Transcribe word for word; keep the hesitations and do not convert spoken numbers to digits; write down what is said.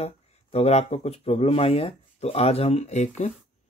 तो अगर आपको कुछ प्रॉब्लम आई है तो आज हम एक।